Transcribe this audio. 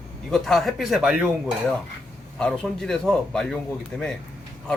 이거 다 햇빛에 말려온 거예요. 바로 손질해서 말려온 거기 때문에.